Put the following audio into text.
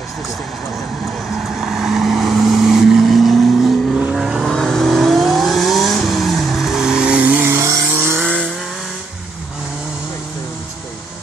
This thing's not. Pretty fairly speed.